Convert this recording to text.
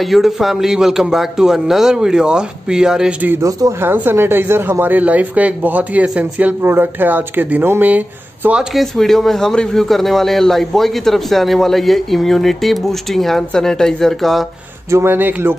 YouTube family, welcome back to another video of PRHD। दोस्तों, hand sanitiser हमारे life का एक बहुत ही एसेंशियल प्रोडक्ट है आज के दिनों में। तो आज के इस वीडियो में हम रिव्यू करने वाले हैं लाइफबॉय की तरफ से आने वाला ये immunity boosting hand sanitiser का, जो मैंने एक लोकल